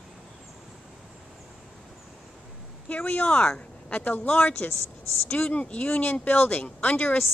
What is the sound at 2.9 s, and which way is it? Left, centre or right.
A woman's voice, left.